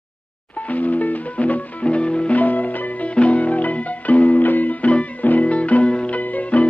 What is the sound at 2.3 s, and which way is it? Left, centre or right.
Music, left.